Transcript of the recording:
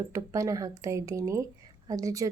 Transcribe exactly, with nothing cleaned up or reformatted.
ತುಪ್ಪನ ಹಾಕ್ತಾ ಇದ್ದೀನಿ. ಅದ್ರ ಜೊತೆ.